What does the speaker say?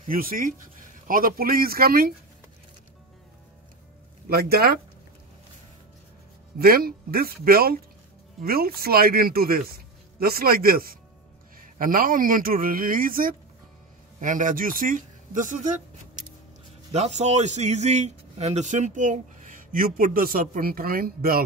You see how the pulley is coming? Like that. Then this belt will slide into this, just like this. And now I'm going to release it. And as you see, this is it. That's how it's easy and simple. You put the serpentine belt.